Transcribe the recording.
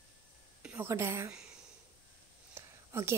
നോക്കട്ടെ. ഓക്കെ.